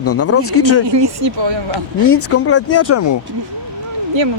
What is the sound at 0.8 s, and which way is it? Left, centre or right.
Speech, right.